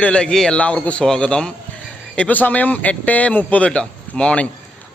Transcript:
വീഡിയോയിലേക്ക് എല്ലാവർക്കും സ്വാഗതം. ഇപ്പോൾ സമയം 8:30 കേട്ടോ, മോർണിംഗ്.